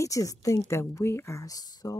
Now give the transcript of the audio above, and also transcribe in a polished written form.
Just think that we are so.